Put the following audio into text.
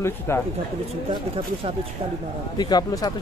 Juta. 30 juta, 31 juta 500. 31.